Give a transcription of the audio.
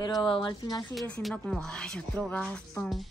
Pero al final sigue siendo como, ay, otro gasto.